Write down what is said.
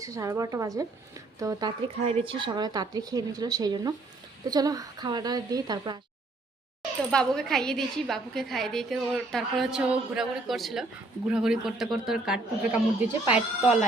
12:30 বাজে, তো তাড়াতাড়ি খাইয়ে দিচ্ছি, সকালে তাড়াতাড়ি খেয়ে নিয়েছিলো সেই জন্য। তো চলো খাওয়াটা দিই, তারপর। তো বাবুকে খাইয়ে দিয়েছি, বাবুকে খাইয়ে দিয়ে ওর তারপর হচ্ছে ও ঘোরাঘুরি করছিল, ঘোরাঘুরি করতে করতে ওর কাঠ পিঁপড়ে কামড় দিয়েছে পায়ের তলায়।